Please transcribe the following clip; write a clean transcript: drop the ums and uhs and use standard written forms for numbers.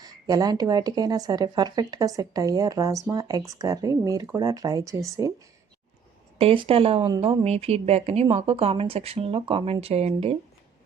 ఎలాంటి వాటికైనా సరే పర్ఫెక్ట్గా సెట్ అయ్యే రాజ్మా ఎగ్స్ కర్రీ మీరు కూడా ట్రై చేసి టేస్ట్ ఎలా ఉందో మీ ఫీడ్బ్యాక్ని మాకు కామెంట్ సెక్షన్లో కామెంట్ చేయండి.